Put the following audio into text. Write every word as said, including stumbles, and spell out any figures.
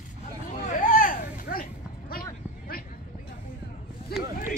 Yeah! Run it! Run it! Run it!